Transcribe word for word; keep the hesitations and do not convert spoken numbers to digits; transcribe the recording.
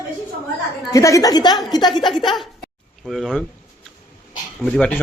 বেশি সময় লাগে না। কিতা কিতা কিতা কিতা কিতা কিতা? আমি দিবাটি।